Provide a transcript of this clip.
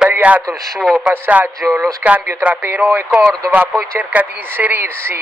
Sbagliato il suo passaggio, lo scambio tra Peirò e Cordova, poi cerca di inserirsi.